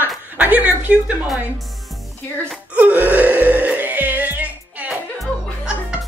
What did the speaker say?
I damn near puked in mine. Tears. Ew.